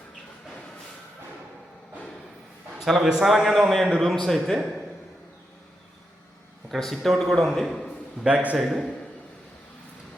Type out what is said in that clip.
చాలా విశాలంగానే ఉన్నాయండి రూమ్స్ అయితే. ఇక్కడ సిట్అవుట్ కూడా ఉంది బ్యాక్ సైడ్.